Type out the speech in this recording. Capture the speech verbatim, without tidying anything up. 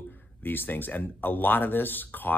these things. And a lot of this costs.